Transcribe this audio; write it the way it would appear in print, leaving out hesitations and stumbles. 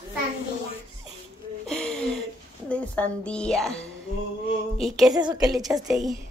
Sandía. De sandía. ¿Y qué es eso que le echaste ahí?